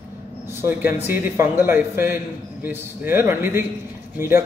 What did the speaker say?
So you can see the fungal hyphae is here, only the media.